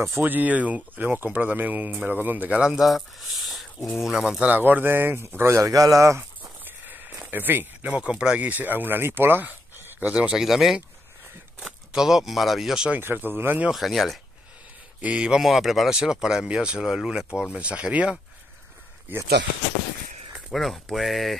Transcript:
Fuji, le hemos comprado también un melocotón de Calanda, una manzana Golden, Royal Gala, en fin, le hemos comprado aquí a una níspola, que la tenemos aquí también. Todo maravilloso, injertos de un año, geniales. Y vamos a preparárselos para enviárselos el lunes por mensajería. Y ya está. Bueno, pues.